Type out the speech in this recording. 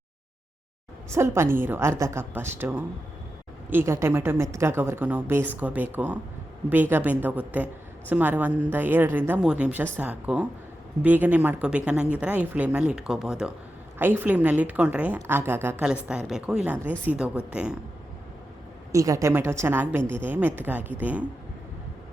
ಸ್ವಲ್ಪ ನೀರು, ಅರ್ಧ ಕಪ್ಪಷ್ಟು. ಈಗ ಟೊಮೆಟೊ ಮೆತ್ತಗಾಗೋವರೆಗೂ ಬೇಯಿಸ್ಕೋಬೇಕು. ಬೇಗ ಬೆಂದೋಗುತ್ತೆ. ಸುಮಾರು ಒಂದು 2ರಿಂದ 3 ನಿಮಿಷ ಸಾಕು. ಬೇಗನೆ ಮಾಡ್ಕೋಬೇಕನ್ನಂಗಿದ್ರೆ ಹೈ ಫ್ಲೇಮ್ನಲ್ಲಿ ಇಟ್ಕೋಬೋದು. ಹೈ ಫ್ಲೇಮ್ನಲ್ಲಿ ಇಟ್ಕೊಂಡ್ರೆ ಆಗಾಗ ಕಲಿಸ್ತಾ ಇರಬೇಕು, ಇಲ್ಲಾಂದರೆ ಸೀದೋಗುತ್ತೆ. ಈಗ ಟೊಮೆಟೊ ಚೆನ್ನಾಗಿ ಬೆಂದಿದೆ, ಮೆತ್ತಗಾಗಿದೆ.